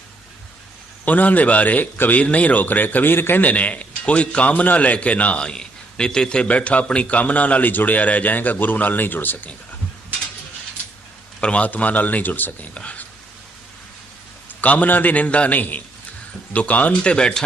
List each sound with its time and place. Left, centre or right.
1.0 s a man's voice: left
2.2 s a man's voice: left
3.4 s a man's voice: left
11.3 s a man's voice: left
12.7 s a man's voice: left
14.6 s a man's voice: left